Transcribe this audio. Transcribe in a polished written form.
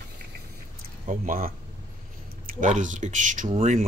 Oh my. That is extremely